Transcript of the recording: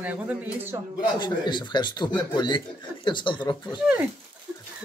Εγώ δεν μιλήσω. Όχι, σε ευχαριστούμε πολύ για τους ανθρώπους.